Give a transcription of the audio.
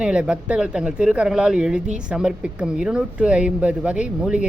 பக்தர்கள் தங்கள் திருக்கரங்களால் எழுதி சமர்ப்பிக்கும் 250 வகை மூலிகை.